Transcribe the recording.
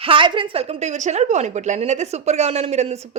Hi friends, welcome to your channel Bhavani Potla. నేనైతే సూపర్గా ఉన్నాను, మీరు అందరూ సూపర్.